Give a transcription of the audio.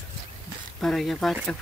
Para llevar.